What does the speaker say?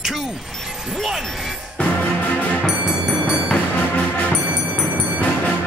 2, 1.